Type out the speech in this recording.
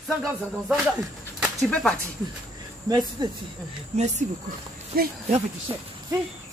Zanga, zanga, zanga. Tu peux partir. Merci, Tati. Merci beaucoup. Hey, grand féticheur. Hey.